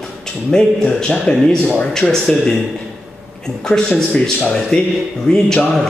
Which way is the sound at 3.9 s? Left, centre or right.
Left.